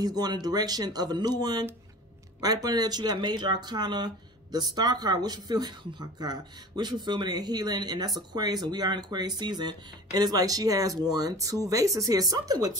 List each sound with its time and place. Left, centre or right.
0.0 s speech: centre